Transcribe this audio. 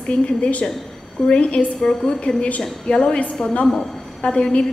Skin condition. Green is for good condition, yellow is for normal, but you need